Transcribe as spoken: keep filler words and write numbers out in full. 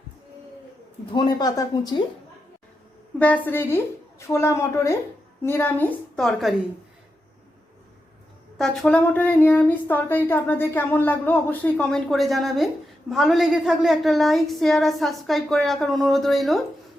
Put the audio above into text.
ধনে পাতা কুচি। ব্যাস, রেডি ছোলা মটরের নিরামিষ তরকারি। তা ছোলা মটরের নিরামিষ তরকারিটা আপনাদের কেমন লাগলো অবশ্যই কমেন্ট করে জানাবেন। ভালো লেগে থাকলে একটা লাইক, শেয়ার আর সাবস্ক্রাইব করে রাখার অনুরোধ রইল।